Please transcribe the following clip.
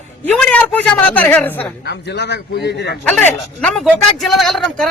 ಇವನ್ ಯಾರು ಪೂಜೆ ಮಾಡತ್ತಾರ ಹೇಳ್ರಿ ಸರ್? ನಮ್ ಜಿಲ್ಲಾದಾಗ ಪೂಜೆ ಐತ್ರಿ. ಅಲ್ರಿ, ನಮ್ಮ ಗೋಕಾಕ್ ಜಿಲ್ಲಾದಾಗ ಅಲ್ರಿ, ನಮ್ಮ.